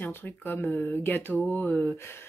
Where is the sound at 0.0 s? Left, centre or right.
Left.